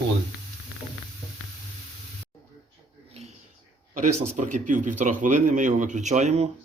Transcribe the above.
Рис у нас прокипів 1,5 хвилини, ми його виключаємо.